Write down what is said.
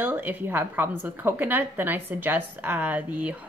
If you have problems with coconut, then I suggest the